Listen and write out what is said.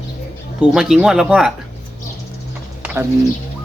ถูกมากี่งวดแล้วพ่อ อัน